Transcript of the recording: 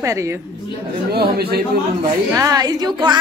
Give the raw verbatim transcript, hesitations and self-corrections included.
अरे मैं हमेशा ही बोलूं भाई। हाँ, इसकी।